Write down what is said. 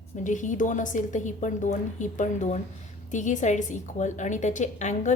म्हणजे ही दोन असेल तर ही पण दोन, ही पण दोन, तिघी साईड्स इक्वल आणि त्याचे अँगल.